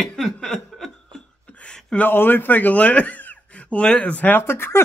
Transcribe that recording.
And the only thing lit is half the